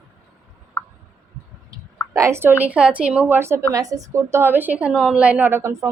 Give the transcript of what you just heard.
প্রাইসটাও লেখা আছে। ইমো হোয়াটসঅ্যাপে মেসেজ করতে হবে, সেখানে অনলাইনে অর্ডার কনফার্ম।